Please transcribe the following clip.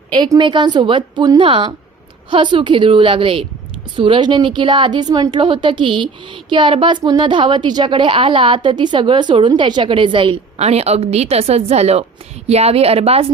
एकमेकांसोबत पुन्हा हसू खिदळू लागले. सूरजने निकीला आधीच म्हटलं होतं की अरबाज पुन्हा धावत तिच्याकडे आला तर ती सगळं सोडून त्याच्याकडे जाईल आणि अगदी तसंच झालं. यावेळी अरबाज.